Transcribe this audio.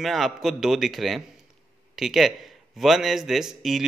में आपको दो दिख रहे हैं, ठीक है। One is this.